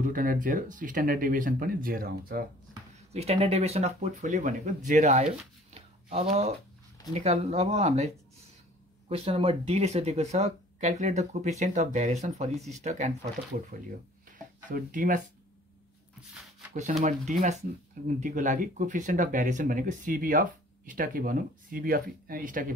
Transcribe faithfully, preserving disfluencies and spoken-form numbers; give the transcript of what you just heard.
Root under zero, standard deviation पनि zero आउँछ। Standard deviation of portfolio भनेको zero आयो। अब निकाल अब हामीलाई क्वेसन नम्बर डीले सोधेको छ, calculate the coefficient of variation for each stock and for the portfolio. So डीमा question number डीमा डीको लागि coefficient of variation भनेको CB of stock भनौँ, CB of stock.